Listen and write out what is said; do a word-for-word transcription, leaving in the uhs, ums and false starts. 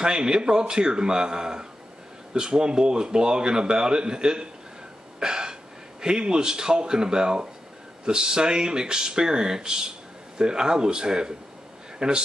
Pained me. It brought a tear to my eye. This one boy was blogging about it, and it he was talking about the same experience that I was having. And the